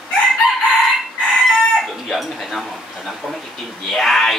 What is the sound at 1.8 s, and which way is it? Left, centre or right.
Speech, centre.